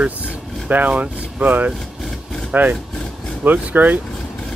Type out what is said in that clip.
Balance, but hey, looks great.